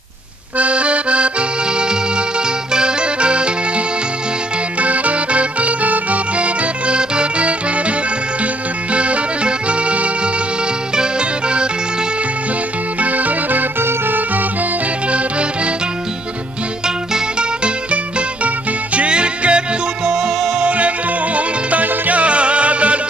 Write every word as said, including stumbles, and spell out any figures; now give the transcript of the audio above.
Circhettu d'oro e muntagnata.